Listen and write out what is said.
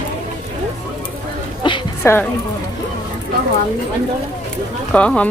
Sorry. ขอหอม $1. ขอหอม.